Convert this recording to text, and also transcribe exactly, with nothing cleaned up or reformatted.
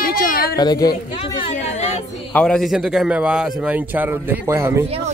Espere que ahora sí siento que se me va, se me va a hinchar después a mí.